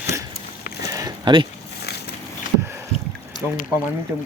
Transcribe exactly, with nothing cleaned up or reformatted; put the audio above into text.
เอาดิ ลงประมาณนี้จม.